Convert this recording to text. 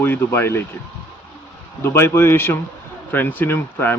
പോയി ദുബായിലേക്ക്. ദുബായി പോയ ശേഷം ഫ്രണ്ട്സിനും.